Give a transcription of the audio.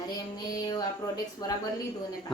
એમને આ પ્રોડક્ટ્સ બરાબર લીધું અને.